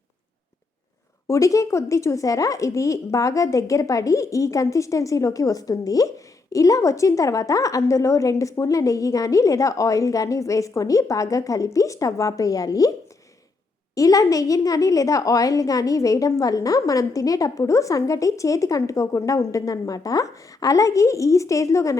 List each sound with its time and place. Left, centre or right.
1.3 s speech: left
13.9 s speech: left